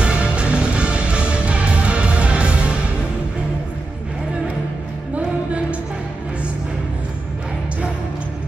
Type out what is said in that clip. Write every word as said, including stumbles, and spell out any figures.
We live in every moment but this one. Why don't